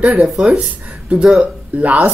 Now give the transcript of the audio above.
Refers to the last.